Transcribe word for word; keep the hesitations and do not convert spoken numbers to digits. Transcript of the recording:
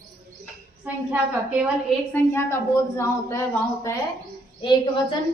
संख्या का, केवल एक संख्या का बोध जहाँ होता है वहां होता है एक वचन।